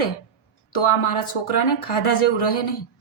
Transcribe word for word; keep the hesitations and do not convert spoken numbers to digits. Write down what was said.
તો આ મારા છોકરાને ખાધા જેવું રહે નહીં.